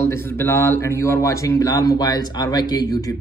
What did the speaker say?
This is Bilal and you are watching Bilal Mobiles RYK YouTube.